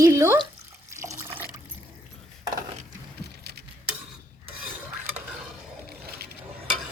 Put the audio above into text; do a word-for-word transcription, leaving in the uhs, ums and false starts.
నీళ్ళు.